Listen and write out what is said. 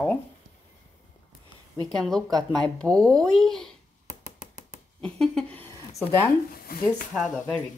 We can look at my boy. So then this had a very